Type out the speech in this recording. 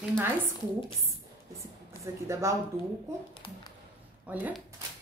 Tem mais cookies, esse cookies aqui da Bauducco, olha.